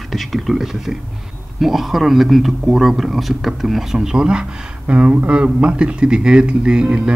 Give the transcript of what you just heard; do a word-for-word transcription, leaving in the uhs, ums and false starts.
في تشكيلته الأساسية. مؤخرا لجنة الكورة برئاسة كابتن محسن صالح بعتت سيديهات.